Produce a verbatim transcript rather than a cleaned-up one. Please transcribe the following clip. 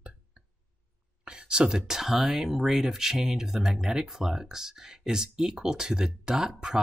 So the time rate of change of the magnetic flux is equal to the dot product.